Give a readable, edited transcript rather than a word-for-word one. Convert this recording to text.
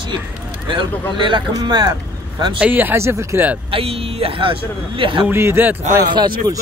اللي لا كمار، فهمتي؟ اي حاجة في الكلاب، اي حاجة اللي الوليدات الفريخات كلشي.